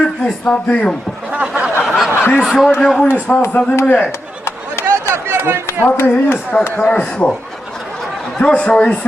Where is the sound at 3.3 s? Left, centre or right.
Left.